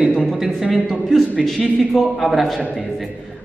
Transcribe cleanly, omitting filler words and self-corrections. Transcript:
Un potenziamento più specifico a braccia tese.